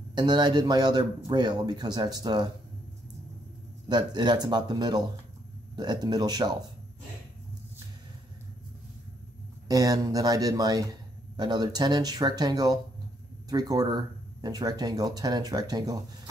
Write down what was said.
And then I did my other rail because that's about the middle, at the middle shelf. And then I did my another 10-inch rectangle, 3/4 inch rectangle, 10-inch rectangle.